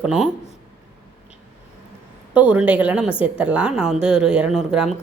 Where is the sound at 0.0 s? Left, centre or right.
Centre.